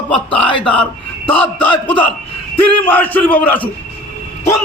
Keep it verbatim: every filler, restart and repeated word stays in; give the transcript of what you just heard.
তাই দার তার দায় প্রধান তিনি মহেশ্বরী বাবুর আসুক। কোন।